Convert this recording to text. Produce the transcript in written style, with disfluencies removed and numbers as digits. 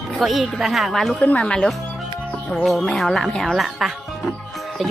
เก้าอี้ต่างหากมาลุกขึ้นมามาเร็ว โอ้ไม่เอาละไม่เอาละไป